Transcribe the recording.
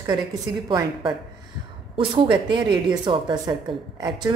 करे किसी भी पॉइंट पर, उसको कहते हैं radius of the circle. Actual.